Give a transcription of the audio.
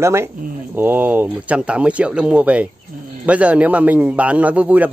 Đó mấy. Ừ. Ồ, 180 triệu nó mua về. Ừ. Bây giờ nếu mà mình bán nói vui vui là.